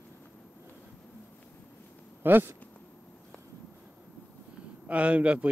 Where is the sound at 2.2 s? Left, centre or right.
Right.